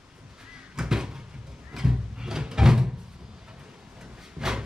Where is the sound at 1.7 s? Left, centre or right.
Centre.